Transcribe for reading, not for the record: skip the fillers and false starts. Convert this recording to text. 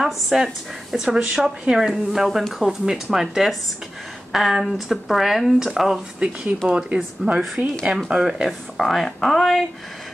Set. It's from a shop here in Melbourne called Mit My Desk, and the brand of the keyboard is Mofii, Mofii.